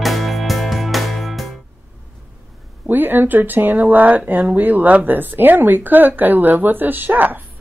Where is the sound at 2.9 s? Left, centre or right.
Right.